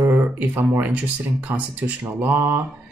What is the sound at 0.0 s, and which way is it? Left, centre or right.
Speech, right.